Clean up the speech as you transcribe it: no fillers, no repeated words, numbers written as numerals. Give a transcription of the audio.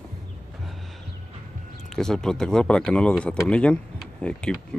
Que es el protector para que no lo desatornillen. Aquí.